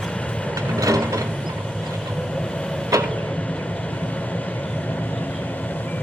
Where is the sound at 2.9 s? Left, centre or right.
Right.